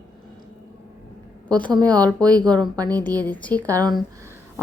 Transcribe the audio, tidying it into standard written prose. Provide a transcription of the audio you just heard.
প্রথমে অল্পই গরম পানি দিয়ে দিচ্ছি, কারণ